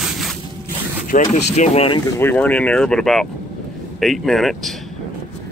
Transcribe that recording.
Truck is still running because we weren't in there but about 8 minutes.